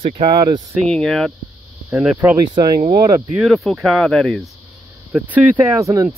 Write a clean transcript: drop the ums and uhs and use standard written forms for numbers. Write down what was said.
Cicadas singing out, and they're probably saying, what a beautiful car that is. The 2002.